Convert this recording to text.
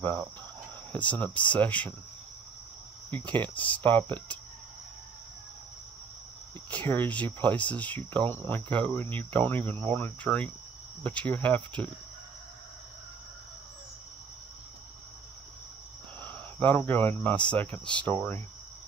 About. It's an obsession. You can't stop it. It carries you places you don't want to go and you don't even want to drink, but you have to. That'll go into my second story.